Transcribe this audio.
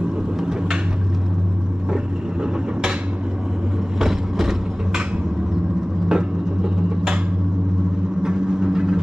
(no speech)